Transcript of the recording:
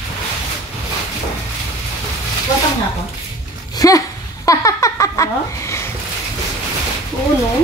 Watang nga ako. Oo, no?